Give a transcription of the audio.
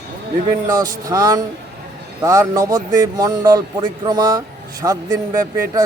বিভিন্ন স্থান, তার নবদ্বীপ মণ্ডল পরিক্রমা 7 দিন ব্যাপী এটা।